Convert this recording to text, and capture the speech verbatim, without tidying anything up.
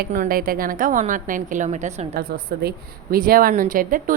నుండి అయితే కనుక one nought nine kilometres ఉండాల్సి వస్తుంది. విజయవాడ నుంచి అయితే టూ.